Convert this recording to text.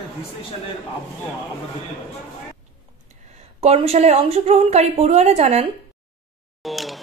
রিসেশনের আবহাওয়া আমরা দেখতে পাচ্ছি। কর্মশালায় অংশগ্রহণকারী পড়ুয়ারা জানান,